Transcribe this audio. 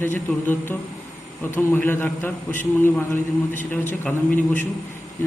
হচ্ছে তরু দত্ত। প্রথম মহিলা ডাক্তার পশ্চিমবঙ্গে বাঙালিদের মধ্যে সেটা হচ্ছে কাদম্বিনী বসু।